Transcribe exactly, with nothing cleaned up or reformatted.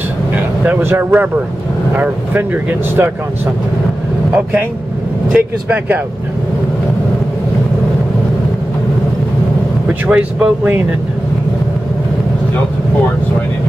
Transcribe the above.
Yeah. That was our rubber, our fender getting stuck on something. Okay, take us back out. Which way's the boat leaning? Still to port, so I need to